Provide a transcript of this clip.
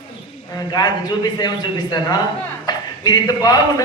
కాదు, చూపిస్తే ఏమో చూపిస్తాను. మీరు ఇంత బాగున్నారు.